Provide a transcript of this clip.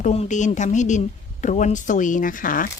รุงดินทำให้ดินร่วนซุยนะคะ